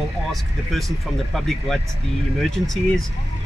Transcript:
Ask the person from the public what the emergency is.